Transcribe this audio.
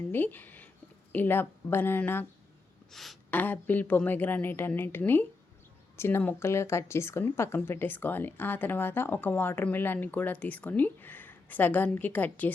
ఇలా banana, Apple, pomegranate అన్నింటినీ చిన్న ముక్కలుగా కట్ చేసుకొని పక్కన పెట్టేసుకోవాలి. ఆ తర్వాత ఒక వాటర్ మిలన్ని కూడా తీసుకొని సగానికి కట్.